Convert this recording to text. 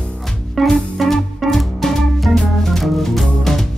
(no speech)